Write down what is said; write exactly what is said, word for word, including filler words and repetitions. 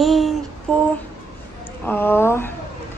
Limpo, ó.